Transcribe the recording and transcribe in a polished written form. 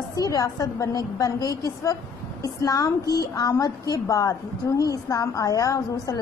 वसी रियासत बन गई। किस वक्त? इस्लाम की आमद के बाद। जो ही इस्लाम आया, हुज़ूर।